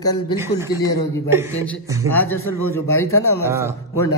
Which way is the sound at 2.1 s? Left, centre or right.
Centre.